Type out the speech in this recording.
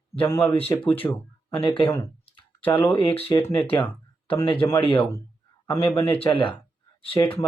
જમવા વિશે પૂછ્યું અને કહ્યું, ચાલો એક શેઠને ત્યાં તમને જમાડી આવું. અમે બંને ચાલ્યા. શેઠ.